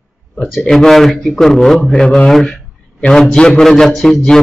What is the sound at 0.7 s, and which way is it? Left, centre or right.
A man's voice, centre.